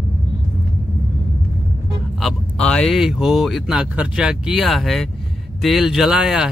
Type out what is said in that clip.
अब आए हो, इतना खर्चा किया है, तेल जलाया।